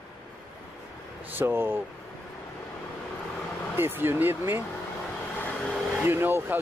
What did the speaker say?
So if you need me, you know how